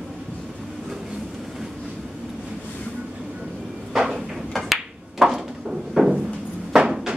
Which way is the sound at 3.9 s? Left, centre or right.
Centre.